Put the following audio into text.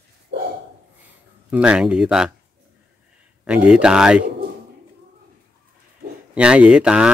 Nó ăn gì ta? Ăn gì trời? Nhai gì trời?